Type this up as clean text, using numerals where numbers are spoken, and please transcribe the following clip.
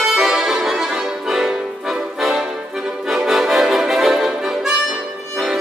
(no speech)